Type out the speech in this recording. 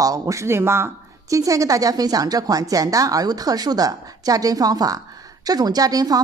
好，我是瑞妈，今天跟大家分享这款简单而又特殊的加针方法。这种加针方